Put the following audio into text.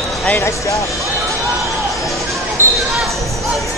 Hey, nice job.